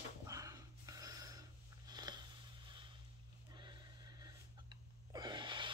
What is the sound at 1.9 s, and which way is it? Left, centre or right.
Biting, centre.